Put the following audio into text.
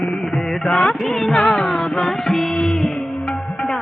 ডাকে না বাঁশি।